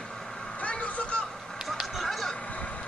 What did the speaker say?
تانجو سقط، سقط الهدف.